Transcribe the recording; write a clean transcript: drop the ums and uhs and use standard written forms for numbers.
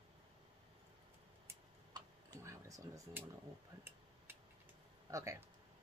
Wow, this one doesn't want to open. Okay.